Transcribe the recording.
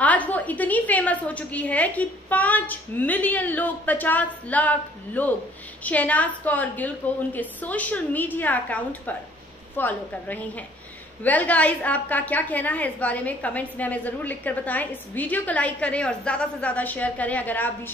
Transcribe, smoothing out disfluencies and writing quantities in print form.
आज वो इतनी फेमस हो चुकी है कि 5 मिलियन लोग, 50 लाख लोग शहनाज कौर गिल को उनके social media account पर फॉलो कर रहे हैं। वेल गाइज, आपका क्या कहना है इस बारे में कमेंट्स में हमें जरूर लिखकर बताएं। इस वीडियो को लाइक करें और ज्यादा से ज्यादा शेयर करें। अगर आप भी।